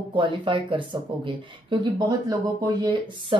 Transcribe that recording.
Qualify कर सकोगे, क्योंकि बहुत लोगों को ये।